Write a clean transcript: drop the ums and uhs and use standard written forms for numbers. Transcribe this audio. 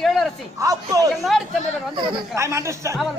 ஏழரசி நாடு சென்றவன் வந்து கொண்டிருக்கிறார். I understand. அவள்.